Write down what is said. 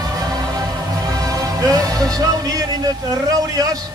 De persoon hier in het rode jas.